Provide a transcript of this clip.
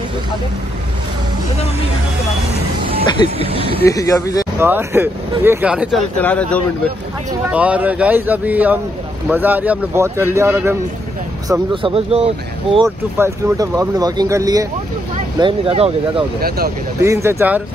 ये अभी से और ये गाने चला रहे हैं 2 मिनट में। और गाइस अभी हम मज़ा आ रही है, हमने बहुत कर लिया और अभी हम समझ लो 4 to 5 kilometre हमने वॉकिंग कर लिए। नहीं नहीं, ज़्यादा हो गया, ज़्यादा हो गया, 3 से 4।